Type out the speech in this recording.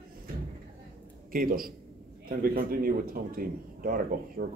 Kiitos. Then we continue with home team. Darko, your